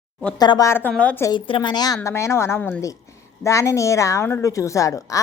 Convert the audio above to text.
ఉత్తర భారతంలో చైత్రమనే అందమైన వనం ఉంది. దానిని రావణుడు చూశాడు. ఆ